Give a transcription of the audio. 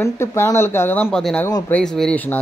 Front பேனலுக்காக தான் பார்த்தீங்கன்னாக்கா உங்களுக்கு ப்ரைஸ் வேரியேஷன்.